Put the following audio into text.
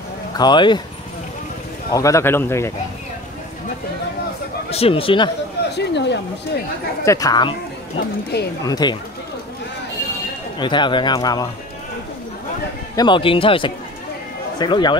佢，我覺得佢都唔中意食嘅。酸唔酸啊？酸佢又唔酸，即係淡，又唔甜。唔甜。你睇下佢啱唔啱啊？因為我見親佢食碌柚咧。